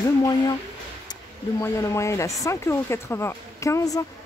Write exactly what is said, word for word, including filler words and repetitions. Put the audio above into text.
Le moyen, le moyen, le moyen, il a cinq euros quatre-vingt-quinze.